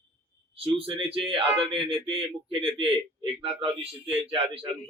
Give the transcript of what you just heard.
शिवसेनेचे आदरणीय नेते, मुख्य नेते एकनाथरावजी शिंदे यांच्या आदेशानुसार.